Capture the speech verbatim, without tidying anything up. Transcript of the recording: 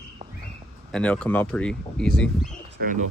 and it'll come out pretty easy.